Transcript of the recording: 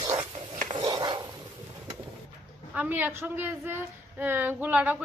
আমি একসঙ্গে যে গোলাটা।